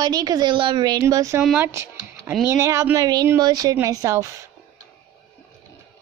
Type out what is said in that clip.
Because I love rainbow so much. I mean, I have my rainbow shirt myself.